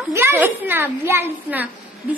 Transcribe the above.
42 না, 42 না।